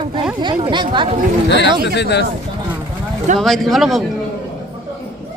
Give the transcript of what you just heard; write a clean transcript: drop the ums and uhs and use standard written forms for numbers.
বাবা এদিকে ভালো বাবু।